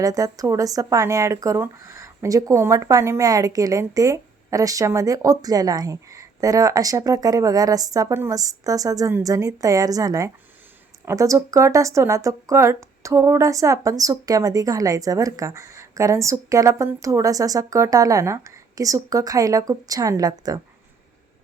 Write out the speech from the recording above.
त्यात थोडंसं पाणी ॲड करून, म्हणजे कोमट पाणी मी ॲड केलं आणि ते रश्श्यामध्ये ओतलेलं आहे. तर अशा प्रकारे बघा रस्सा पण मस्त असा झणझणीत तयार झाला आहे. आता जो कट असतो ना तो कट थोडासा आपण सुक्यामध्ये घालायचा बरं का, कारण सुक्याला पण थोडासा असा कट आला ना की सुक्कं खायला खूप छान लागतं.